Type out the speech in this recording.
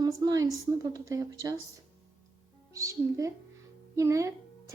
Aynısını burada da yapacağız. Şimdi yine.